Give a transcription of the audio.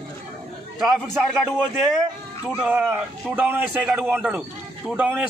Traffic sir కాడికి పోతే two town SI కాడికి అంటాడు. Two town.